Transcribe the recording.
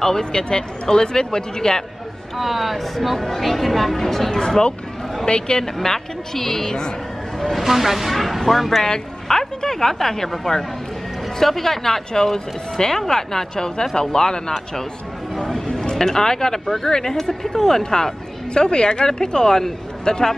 Always gets it. Elizabeth, what did you get? Smoked bacon mac and cheese. Smoked bacon mac and cheese. Cornbread. Cornbread. I think I got that here before. Sophie got nachos. Sam got nachos. That's a lot of nachos. And I got a burger and it has a pickle on top. Sophie, I got a pickle on the top.